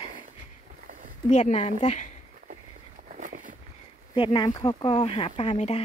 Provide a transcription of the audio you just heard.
เวียดนามจ้ะ เวียดนามเขาก็หาปลาไม่ได้